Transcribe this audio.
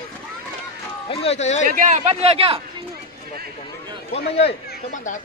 Anh người thầy ơi. Kìa kìa, bắt người kìa. Con anh ơi, cho bạn đá.